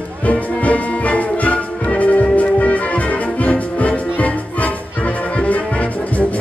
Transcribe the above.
(no speech)